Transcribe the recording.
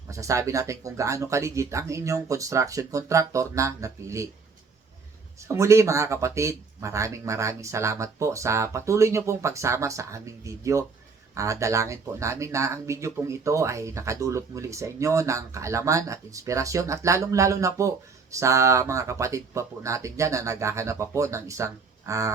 Masasabi natin kung gaano kalegit ang inyong construction contractor na napili. Sa muli mga kapatid, maraming maraming salamat po sa patuloy niyo pong pagsama sa aming video. Dalangin po namin na ang video pong ito ay nakadulot muli sa inyo ng kaalaman at inspirasyon at lalong-lalo na po sa mga kapatid pa po natin dyan na naghahanap pa po ng isang